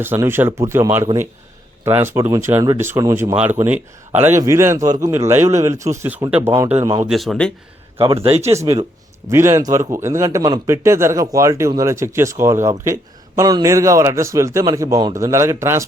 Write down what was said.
అన్ని విషయాలు పూర్తిగా మాట్లాడుకుని, ట్రాన్స్పోర్ట్ గురించి కానీ డిస్కౌంట్ గురించి మాట్లాడుకుని, అలాగే వీలైనంత వరకు మీరు లైవ్లో వెళ్ళి చూసి తీసుకుంటే బాగుంటుందని మా ఉద్దేశం అండి. కాబట్టి దయచేసి మీరు వీలైనంత వరకు, ఎందుకంటే మనం పెట్టే ధరగా క్వాలిటీ ఉందో లేదో చెక్ చేసుకోవాలి కాబట్టి మనం నేరుగా వారి అడ్రస్కి వెళ్తే మనకి బాగుంటుంది. అలాగే.